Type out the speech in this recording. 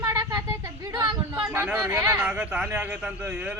ಮಾಡಕ್ಕಾತೈತೆ ಬಿಡು ಅನ್ಕೊಂಡು. ಮನೆಯವ್ರಿಗೆ ಏನೇನು ಆಗೈತೆ, ಹಾನಿ ಆಗೈತೆ ಅಂತ ಏನು.